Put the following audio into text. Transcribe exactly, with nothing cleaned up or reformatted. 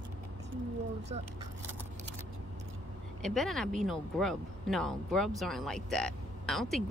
He rolls up. It better not be no grub. No, grubs aren't like that. I don't think.